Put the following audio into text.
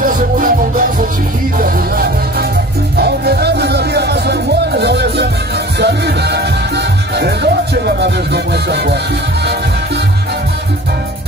Hacen una mudanza chiquita, ¿verdad? Aunque antes había más San Juanes, ahora están saliendo. De noche van a ver cómo es San Juan.